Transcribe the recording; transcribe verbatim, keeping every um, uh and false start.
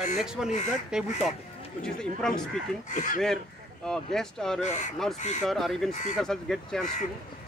And next one is the table talk, which is the impromptu speaking, where uh, guest or uh, non-speaker or even speakers also get chance to.